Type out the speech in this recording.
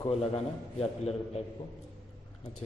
को लगाना air filler के पाइप को अच्छे।